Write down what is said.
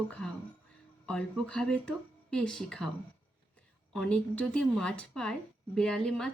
খাও, অল্প খাবে তো বেশি খাও। অনেক যদি মাছ পায়, বেড়ালে মাছ।